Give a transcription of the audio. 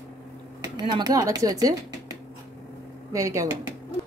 ഇനി നമുക്ക് അടച്ച് വെച്ച് വേവിക്കാവുന്നതാണ്.